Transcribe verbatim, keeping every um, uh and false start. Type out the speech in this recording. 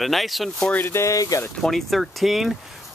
A nice one for you today. Got a twenty thirteen.